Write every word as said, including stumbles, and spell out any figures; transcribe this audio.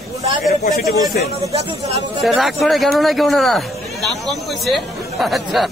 পঁয়ষট্টি বলছেন। রাগ করে গেল নাকি ওনারা? দাম কম কইছে। আচ্ছা।